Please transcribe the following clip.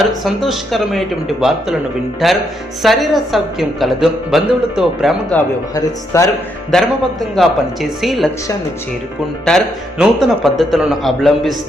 సంతోషకరమైనటువంటి వార్తలను వింటారు. శరీర సౌఖ్యం కలదు. బంధువులతో ప్రేమగా వ్యవహరిస్తారు. ధర్మబద్ధంగా పనిచేసి లక్ష్యాన్ని చేరుకుంటారు. నూతన పద్ధతులను అవలంబిస్తారు.